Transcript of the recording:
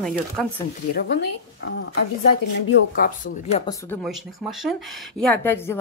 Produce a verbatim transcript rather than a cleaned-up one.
Идет концентрированный. Обязательно биокапсулы для посудомоечных машин. Я опять взяла.